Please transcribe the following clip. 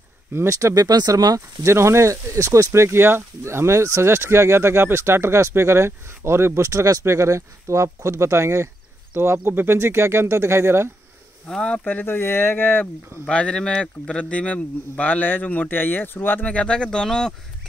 Mister Vipin Sharma, जिन्होंने इसको spray किया, हमें सजेस्ट किया गया था कि आप स्टार्टर का स्प्रे करें और बूस्टर का स्प्रे करें, तो आप खुद बताएंगे। तो आपको विपिन जी क्या क्या अंतर दिखाई दे रहा है? हाँ, पहले तो ये है कि बाजरे में वृद्धि में बाल है जो मोटी आई है। शुरुआत में क्या था कि दोनों।